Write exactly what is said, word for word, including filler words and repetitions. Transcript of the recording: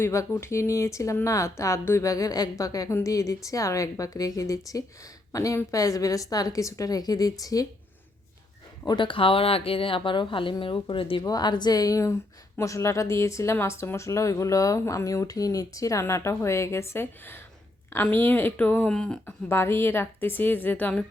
দুই ভাগ উঠিয়ে নিয়েছিলাম না, তার দুই ভাগের এক ভাগ এখন দিয়ে দিচ্ছি, আরও এক ভাগ রেখে দিচ্ছি, মানে পেঁয়াজ বেরেস্তা আর কিছুটা রেখে দিচ্ছি। ওটা খাওয়ার আগে আবারও হালিমের উপরে দিব। আর যে মশলাটা দিয়েছিলাম আস্ত মশলা, ওইগুলো আমি উঠিয়ে নিচ্ছি। রান্নাটা হয়ে গেছে। আমি একটু বাড়িয়ে রাখতেছি, যেহেতু আমি।